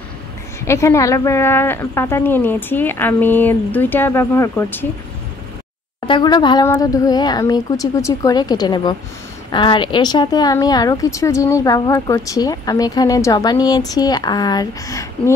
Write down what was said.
এখানে অ্যালোভেরা পাতা নিয়ে নিয়েছি, আমি দুইটা ব্যবহার করছি। পাতাগুলো ভালো মতো ধুয়ে আমি কুচি কুচি করে কেটে নেব। আর এর সাথে আমি আরও কিছু জিনিস ব্যবহার করছি। আমি এখানে জবা নিয়েছি আর।